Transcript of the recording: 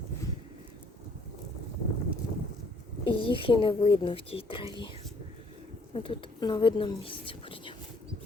І їх і не видно в тій траві. А тут на видному місці будуть.